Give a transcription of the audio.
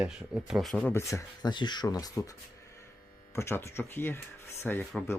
Просто робиться. Значить, що у нас тут? Початочок є, все як робив.